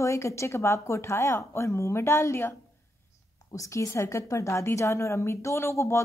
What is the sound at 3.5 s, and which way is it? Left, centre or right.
A woman's voice, left.